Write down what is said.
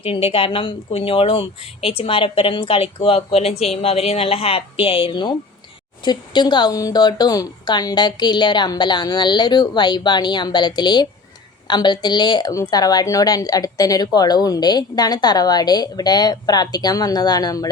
ഉണ്ട്. കാരണം കുഞ്ഞോളും ഏച്ചിമാരൊപ്പരം കളിക്കുകയോ ആക്കുകയെല്ലാം ചെയ്യുമ്പോൾ അവർ നല്ല ഹാപ്പി ആയിരുന്നു. ചുറ്റും കവുന്തോട്ടവും കണ്ടൊക്കെ ഉള്ള ഒരു അമ്പലമാണ്. നല്ലൊരു വൈബാണ് ഈ അമ്പലത്തിൽ. അമ്പലത്തിൽ തറവാടിനോട് അടുത്ത് തന്നെ ഒരു കുളവുമുണ്ട്. ഇതാണ് തറവാട്. ഇവിടെ പ്രാർത്ഥിക്കാൻ വന്നതാണ് നമ്മൾ.